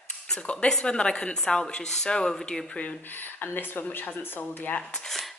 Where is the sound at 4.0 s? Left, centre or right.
Left.